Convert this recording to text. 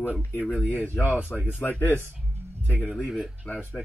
What it really is. Y'all, it's like this. Take it or leave it. And I respect.